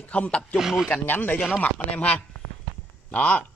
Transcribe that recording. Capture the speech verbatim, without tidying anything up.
Không tập trung nuôi cành nhánh để cho nó mập anh em ha. Đó.